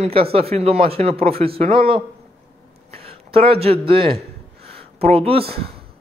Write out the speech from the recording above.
Asta fiind o mașină profesională, trage de produs.